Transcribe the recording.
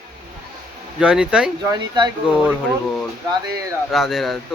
জয় Nitai, জয় Nitai, Gour Hari বল। Radhe Radhe. Radhe Radhe.